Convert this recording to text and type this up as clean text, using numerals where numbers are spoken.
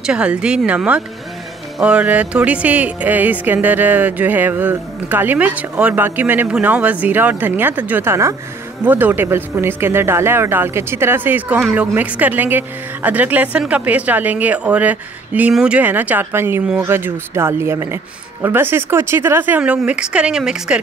हल्दी, नमक और थोड़ी सी इसके अंदर जो है वो काली मिर्च और बाकी मैंने भुना हुआ ज़ीरा और धनिया जो था ना वो 2 टेबलस्पून इसके अंदर डाला है। और डाल के अच्छी तरह से इसको हम लोग मिक्स कर लेंगे। अदरक लहसुन का पेस्ट डालेंगे और लीमू जो है ना 4-5 लीमूओं का जूस डाल लिया मैंने। और बस इसको अच्छी तरह से हम लोग मिक्स करेंगे। मिक्स कर।